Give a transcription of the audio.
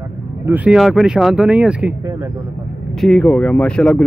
दूसरी आंख में निशान तो नहीं है इसकी? सेम है दोनों। ठीक हो गया माशाल्लाह।